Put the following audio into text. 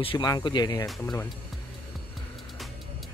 Museum angkut ya ini ya teman-teman.